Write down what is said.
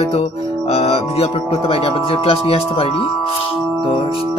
হয়তো video upload করতে পারিনি, আপনাদের ক্লাস নিয়ে আসতে পারিনি। তো।